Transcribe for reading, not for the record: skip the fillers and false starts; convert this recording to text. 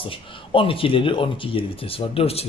12 ileri 12 geri vites var. 4